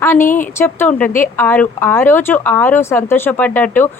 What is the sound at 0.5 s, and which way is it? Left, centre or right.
Speech, centre.